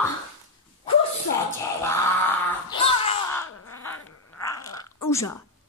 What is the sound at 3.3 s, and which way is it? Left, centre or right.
Crow, left.